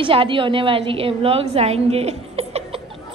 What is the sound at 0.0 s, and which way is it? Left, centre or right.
A woman's voice, centre.